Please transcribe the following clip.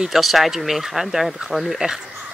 Niet als Saji meegaat. Daar heb ik gewoon nu echt